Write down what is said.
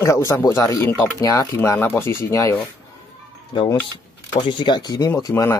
Nggak usah mbok cariin topnya di mana posisinya yo. Ya wis, posisi kayak gini mau gimana.